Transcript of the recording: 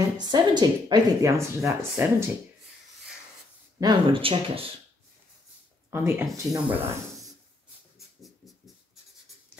70. I think the answer to that is 70. Now I'm going to check it on the empty number line.